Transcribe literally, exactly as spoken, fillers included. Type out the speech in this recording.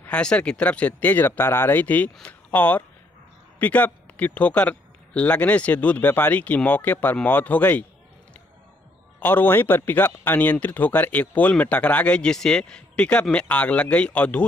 हैसर की तरफ से तेज रफ्तार आ रही थी और पिकअप की ठोकर लगने से दूध व्यापारी की मौके पर मौत हो गई और वहीं पर पिकअप अनियंत्रित होकर एक पोल में टकरा गई, जिससे पिकअप में आग लग गई और दूध।